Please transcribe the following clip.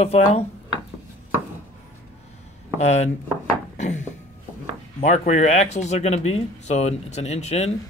File. Mark where your axles are going to be, so it's an inch in.